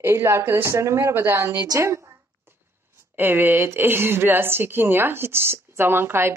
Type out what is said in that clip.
Eylül arkadaşlarına merhaba de anneciğim. Evet, Eylül biraz çekiniyor. Hiç zaman kaybetmiyor.